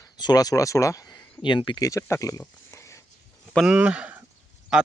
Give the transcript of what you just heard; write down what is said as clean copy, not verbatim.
16-16-16 NPK याच्यात टाकलेलं. पण.